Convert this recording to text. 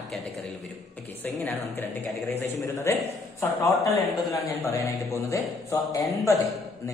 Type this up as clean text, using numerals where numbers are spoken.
കാറ്റഗറിയിൽ വരും. Okay, so ഇങ്ങനെയാണ് നമുക്ക് രണ്ട് കാറ്റഗറൈസേഷൻ വരുന്നത്. സോ ടോട്ടൽ 80-ലാണ് ഞാൻ പറയാനായിട്ട് പോകുന്നത്. സോ 80.